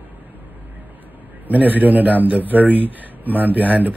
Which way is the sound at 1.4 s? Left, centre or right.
Right.